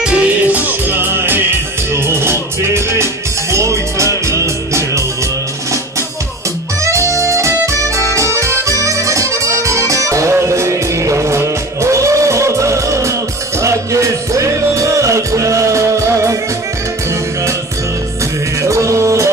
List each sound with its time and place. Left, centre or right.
0.0 s music: centre
0.7 s music: right
6.8 s music: right
18.6 s music: right